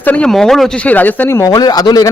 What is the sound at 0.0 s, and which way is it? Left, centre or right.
Speech, left.